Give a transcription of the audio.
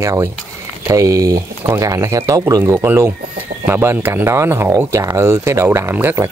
Rồi thì con gà nó sẽ tốt đường ruột nó luôn. Mà bên cạnh đó nó hỗ trợ cái độ đạm rất là.